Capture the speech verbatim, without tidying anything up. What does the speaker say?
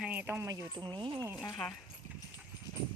ให้ต้องมาอยู่ตรงนี้นะคะ